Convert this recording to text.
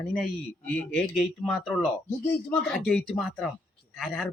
ഈ ഗേറ്റ് മാത്രമുള്ളോ? ഈ ഗേറ്റ് മാത്രം. ആ ഗേറ്റ് മാത്രം. കരാർ.